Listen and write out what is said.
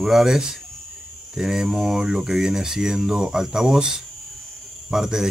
Celulares. Tenemos lo que viene siendo altavoz, parte de